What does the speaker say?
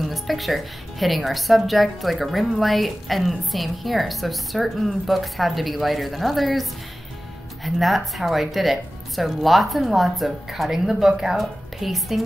In this picture, hitting our subject like a rim light, and same here. So certain books had to be lighter than others, and that's how I did it. So lots and lots of cutting the book out, pasting.